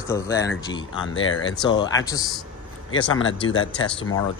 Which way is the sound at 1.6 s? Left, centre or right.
Centre.